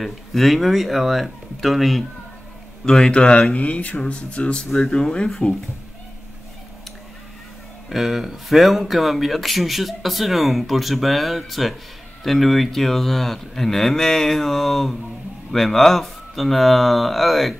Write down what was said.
Zajímavý, ale to není to hlavní, čemu se dostat tady tomu infu. Film, kam má být Action 6 a 7, potřebuje herce. Ten důležitý zahrát Henryho, Wim Aftona, Alex.